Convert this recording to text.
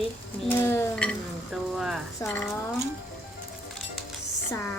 มี หนึ่ง หนึ่งตัว สอง สา